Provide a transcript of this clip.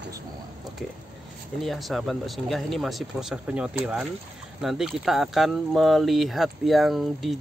Semua. Oke. Ini ya sahabat Mbak Singgah, ini masih proses penyotiran. Nanti kita akan melihat yang di